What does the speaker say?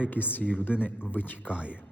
Який з цієї людини витікає.